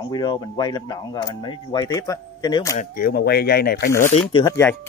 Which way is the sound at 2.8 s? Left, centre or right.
Left.